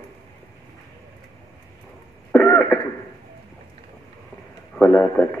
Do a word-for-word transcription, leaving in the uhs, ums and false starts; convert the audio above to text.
Fala.